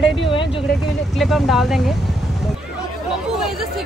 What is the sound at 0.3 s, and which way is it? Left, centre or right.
Vehicle, left.